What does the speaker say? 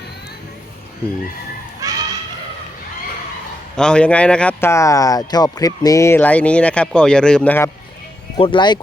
เอายังไงนะครับ ถ้าชอบคลิปนี้ไลฟ์นี้นะครับ ก็อย่าลืมนะครับ กดไลค์